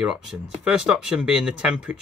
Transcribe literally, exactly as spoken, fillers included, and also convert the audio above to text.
Your options. First option being the temperature.